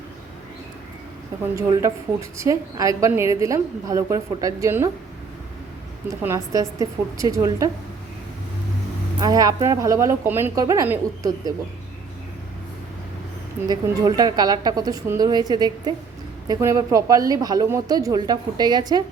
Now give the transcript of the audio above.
এখন ঝোলটা ফুটছে, আরেকবার নেড়ে দিলাম ভালো করে ফোটার জন্য। দেখুন আস্তে আস্তে ফুটছে ঝোলটা। আর হ্যাঁ, আপনারা ভালো ভালো কমেন্ট করবেন, আমি উত্তর দেব। দেখুন ঝোলটার কালারটা কত সুন্দর হয়েছে দেখতে। দেখুন এবার প্রপারলি ভালো মতো ঝোলটা ফুটে গেছে।